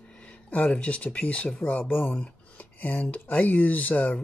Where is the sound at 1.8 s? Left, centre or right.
Left.